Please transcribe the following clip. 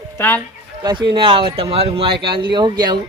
તાન. કશું ના આવે તમારું માઈક આંગલી, હું કેવું.